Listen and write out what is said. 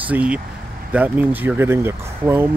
That means you're getting the chrome